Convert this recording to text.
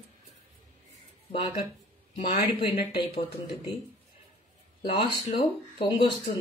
బాగా మాడిపోయినట్టు అయిపోతుంది. ఇది లాస్ట్లో పొంగొస్తుంది.